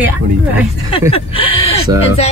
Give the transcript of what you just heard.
What do you think? So.